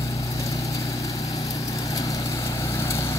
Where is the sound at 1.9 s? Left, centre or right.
Left.